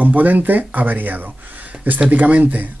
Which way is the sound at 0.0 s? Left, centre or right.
Right.